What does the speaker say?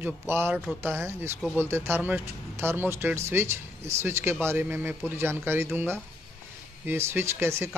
जो पार्ट होता है जिसको बोलते हैं थर्मोस्टेट स्विच, इस स्विच के बारे में मैं पूरी जानकारी दूंगा। ये स्विच कैसे